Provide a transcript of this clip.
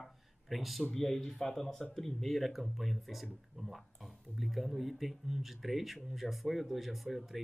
Para a gente subir aí de fato a nossa primeira campanha no Facebook. Vamos lá. Ó, publicando o item 1 de 3, 1 já foi, o 2 já foi, o 3.